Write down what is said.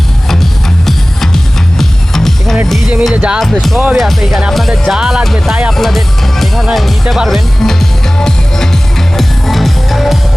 এখানে ডিজে মিজে যা আছে সবই আছে এখানে, আপনাদের যা লাগবে তাই আপনাদের এখানে নিতে পারবেন।